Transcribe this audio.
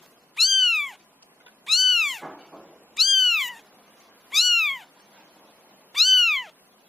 (no speech)